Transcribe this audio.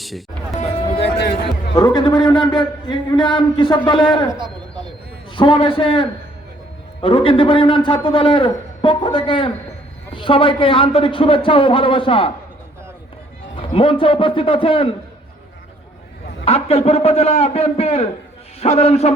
Rukindipur union কৃষক দলের সমাবেশে রুকিন্দীপুর ইউনিয়ন ছাত্র দলের পক্ষ থেকে সবাইকে আন্তরিক শুভেচ্ছা ও ভালোবাসা। মঞ্চে উপস্থিত আছেন আক্কেলপুর উপজেলা বিএনপির সাধারণ।